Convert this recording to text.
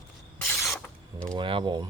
ดูนะครับผม